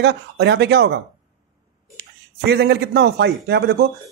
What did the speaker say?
और यहाँ पे क्या होगा, फेज एंगल कितना हो, 5। तो यहाँ पे देखो।